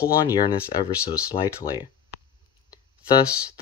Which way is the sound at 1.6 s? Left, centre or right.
Centre.